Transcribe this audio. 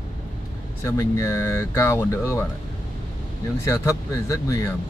Xe mình cao còn đỡ các bạn ạ. Những xe thấp thì rất nguy hiểm.